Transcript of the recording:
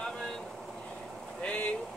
7, 8.